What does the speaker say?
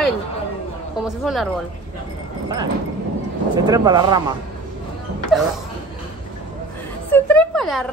Él, como si fuera un árbol. Se trepa la rama. Se trepa la